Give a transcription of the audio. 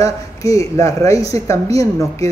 Que las raíces también nos queden.